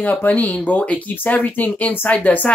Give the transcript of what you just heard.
A panine, bro. It keeps everything inside the